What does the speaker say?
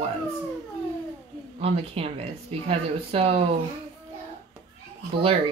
Was on the canvas because it was so blurry.